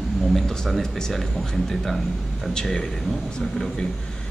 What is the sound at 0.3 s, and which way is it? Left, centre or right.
Speech, centre.